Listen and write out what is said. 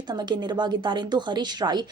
ತಮಗೆ ನೆರವಾಗಿದ್ದಾರೆಂದು ಹರೀಶ್ ರಾಯ್.